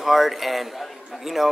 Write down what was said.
Hard, and you know.